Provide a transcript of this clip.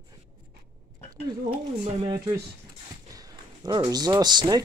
There's a hole in my mattress. There's a snake.